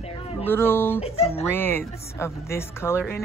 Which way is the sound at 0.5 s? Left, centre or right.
Centre.